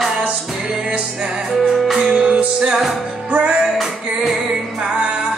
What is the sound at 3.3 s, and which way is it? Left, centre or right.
Music, right.